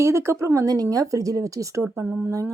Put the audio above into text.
இதுக்கப்புறம் வந்து நீங்கள் ஃப்ரிட்ஜில் வச்சு ஸ்டோர் பண்ணணும்னா.